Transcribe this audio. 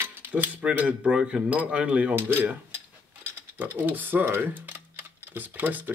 This spreader had broken not only on there, but also this plastic.